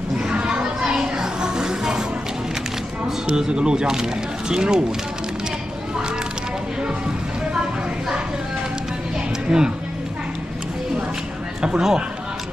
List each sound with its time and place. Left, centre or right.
0.3 s children playing: right
3.3 s speech: centre
9.5 s speech: centre
11.6 s speech: centre